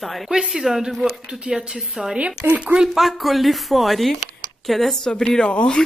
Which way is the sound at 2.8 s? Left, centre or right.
Centre.